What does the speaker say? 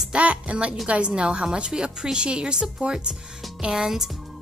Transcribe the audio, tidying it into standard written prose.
That and let you guys know how much we appreciate your support and